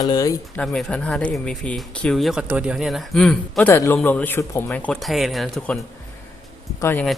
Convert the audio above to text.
เลย damage 1,500ได้ MVP kill เยอะกว่าตัวเดียวเนี่ยนะก็แต่รวมๆแล้วชุดผมแม่งโคตรเท่เลยนะทุกคน ก็ยังไง